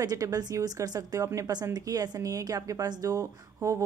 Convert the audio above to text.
Vegetables use कर सकते हो अपने पसंद की, ऐसा नहीं है कि आपके पास जो हो वो।